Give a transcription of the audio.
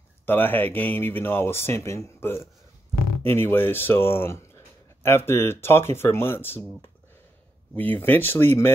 Thought I had game even though I was simping. But anyway, so after talking for months, we eventually met.